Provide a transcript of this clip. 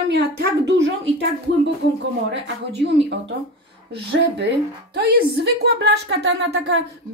Miała tak dużą i tak głęboką komorę, a chodziło mi o to, żeby... To jest zwykła blaszka, ta na taka.